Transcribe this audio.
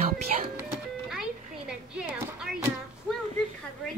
Help you. Ice cream and jam are quilt is covering.